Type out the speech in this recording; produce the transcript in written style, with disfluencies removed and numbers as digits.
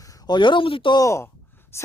여러분들도.